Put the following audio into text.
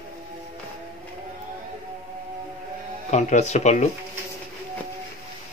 Contrast పళ్ళు.